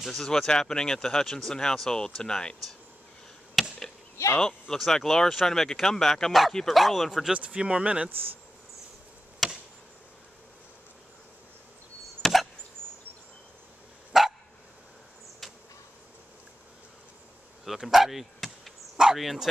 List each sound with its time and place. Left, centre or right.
0.1 s speech: centre
3.6 s chop: centre
4.4 s speech: centre
6.8 s speech: centre
7.3 s speech: right
9.4 s chop: centre
12.2 s chop: centre
14.1 s dog: centre
15.4 s a sound: centre
17.6 s insect: centre
19.1 s speech: centre